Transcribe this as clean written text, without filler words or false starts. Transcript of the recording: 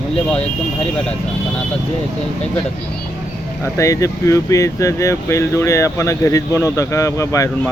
मूल्यभाव एकदम भारी भेटायचा, पण आता जे आहे ते काही भेटत नाही. आता हे जे POPचं जे बैलजोडी आहे, आपण घरीच बनवता का का बाहेरून?